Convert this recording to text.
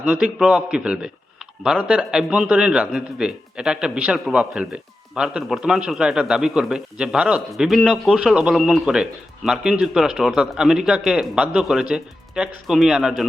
রাজনৈতিক প্রভাব কী ফেলবে? ভারতের আভ্যন্তরীণ রাজনীতিতে এটা একটা বিশাল প্রভাব ফেলবে। ভারতের বর্তমান সরকার এটা দাবি করবে যে ভারত বিভিন্ন কৌশল অবলম্বন করে মার্কিন যুক্তরাষ্ট্র অর্থাৎ আমেরিকাকে বাধ্য করেছে ট্যাক্স কমিয়ে আনার জন্য।